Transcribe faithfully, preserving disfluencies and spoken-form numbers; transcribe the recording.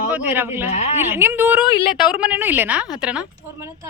ಇಲ್ಲ, ನಿಮ್ದು ಊರು ಇಲ್ಲೇ, ತವ್ರ ಮನೆನೂ ಇಲ್ಲೇನಾ, ಹತ್ರನಾ?